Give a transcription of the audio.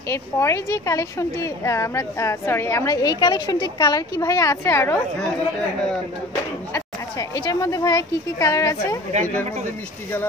এরপরে যে কালেকশনটি আমরা এই কালেকশনটির কালার কি ভাইয়া আছে আরো? আচ্ছা, এটার মধ্যে ভাইয়া কি কি কালার আছে? এটার মধ্যে মিষ্টি কালার।